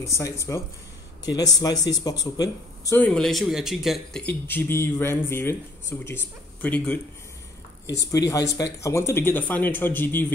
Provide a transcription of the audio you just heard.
Inside as well. Okay, let's slice this box open. So in Malaysia, we actually get the 8GB RAM variant, so which is pretty good. It's pretty high spec. I wanted to get the 512GB.